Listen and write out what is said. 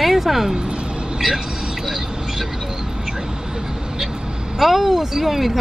Saying something. Yes, like you said we're going to drink. Oh, so you want me to come?